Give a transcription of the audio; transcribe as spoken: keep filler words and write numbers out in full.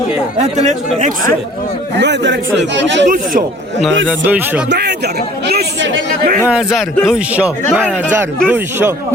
একশো, নয় হাজার একশো, দুশো, নয় হাজার দুইশো, নয় হাজার দুশো, নয় হাজার দুইশো, নয় হাজার দুইশো।